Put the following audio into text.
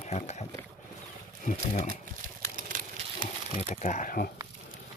หักครับ พี่น้อง ในตะกร้าเฮา